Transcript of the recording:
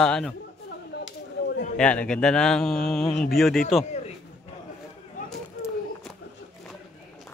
Ano. Ayan, ang ganda ng view dito.